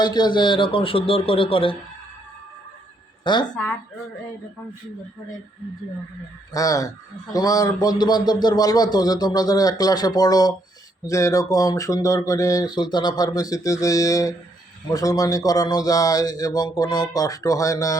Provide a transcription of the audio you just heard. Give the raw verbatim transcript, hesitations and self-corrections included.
সবাইকে যে এরকম সুন্দর করে করে। হ্যাঁ। স্যার এরকম সুন্দর করে ভিডিও করে। হ্যাঁ, তোমার বন্ধু বান্ধবদের বলবা তো যে তোমরা যারা এক ক্লাসে পড়ো, যে এরকম সুন্দর করে সুলতানা ফার্মেসিতে যেয়ে মুসলমানি করানো যায় এবং কোনো কষ্ট হয় না।